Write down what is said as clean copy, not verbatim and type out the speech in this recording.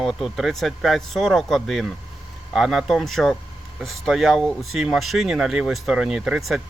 Отут 35-41, а на тому, що стояв у цій машині на лівій стороні, 35.